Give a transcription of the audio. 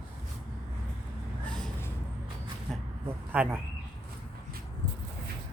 อ่ะถ่ายหน่อย